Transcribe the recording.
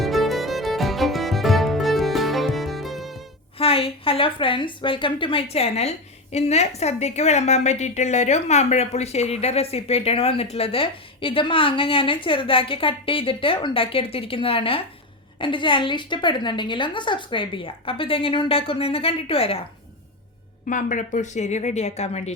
Hi hello friends, welcome to my channel. ഇന്ന് സദ്യക്ക് വിളമ്പാൻ പറ്റിയിട്ടുള്ളൊരു മാമ്പഴ പുളിശ്ശേരിയുടെ റെസിപ്പി ആയിട്ടാണ് വന്നിട്ടുള്ളത്. ഇത് മാങ്ങ ഞാൻ ചെറുതാക്കി കട്ട് ചെയ്തിട്ട് ഉണ്ടാക്കിയെടുത്തിരിക്കുന്നതാണ്. എന്റെ ചാനൽ ഇഷ്ടപ്പെടുന്നുണ്ടെങ്കിൽ ഒന്ന് സബ്സ്ക്രൈബ് ചെയ്യുക. അപ്പോൾ ഇതെങ്ങനെ ഉണ്ടാക്കുന്നതെന്ന് കണ്ടിട്ട് വരാം. മാമ്പഴ പുളിശ്ശേരി റെഡിയാക്കാൻ വേണ്ടി.